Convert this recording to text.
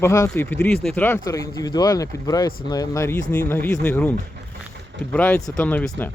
Багато і під різний трактор індивідуально підбирається на різний ґрунт. Підбирається та навісне.